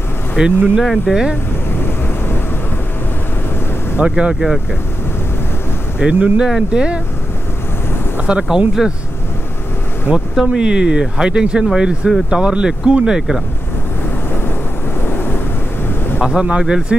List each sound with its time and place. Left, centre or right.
0.4 s speech: centre
0.7 s speech: centre
4.0 s speech: centre
4.3 s speech: centre
5.9 s speech: right
8.5 s speech: centre
10.1 s speech: centre
16.2 s speech: centre